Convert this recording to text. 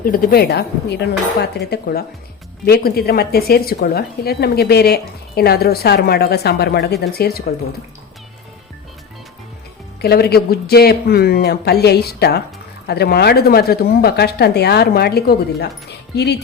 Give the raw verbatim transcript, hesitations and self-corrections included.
ಇಡುದು ಬೇಡ. ನೀರನ್ನು ಒಂದು ಪಾತ್ರೆಗೆ ತಕ್ಕೊಳ್ಳುವ. ಬೇಕು ಅಂತಿದ್ರೆ ಮತ್ತೆ ಸೇರಿಸಿಕೊಳ್ಳುವ, ಇಲ್ಲ ನಮಗೆ ಬೇರೆ ಏನಾದರೂ ಸಾರು ಮಾಡುವಾಗ, ಸಾಂಬಾರು ಮಾಡುವಾಗ ಇದನ್ನು ಸೇರಿಸಿಕೊಳ್ಬೋದು. ಕೆಲವರಿಗೆ ಗುಜ್ಜೆ ಪಲ್ಯ ಇಷ್ಟ, ಆದರೆ ಮಾಡೋದು ಮಾತ್ರ ತುಂಬ ಕಷ್ಟ ಅಂತ ಯಾರು ಮಾಡಲಿಕ್ಕೆ ಹೋಗುದಿಲ್ಲ. ಈ ರೀತಿ.